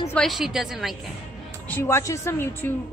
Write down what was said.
That's why she doesn't like it. She watches some YouTube.